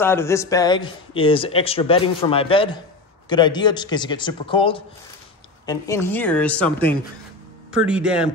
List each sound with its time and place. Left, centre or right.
0.0 s a woman's voice: centre